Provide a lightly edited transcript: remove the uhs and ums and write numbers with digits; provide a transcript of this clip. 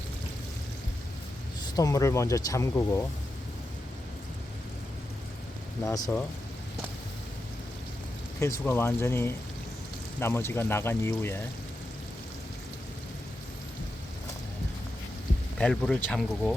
수돗물을 먼저 잠그고 나서 폐수가 완전히 나머지가 나간 이후에 밸브를 잠그고.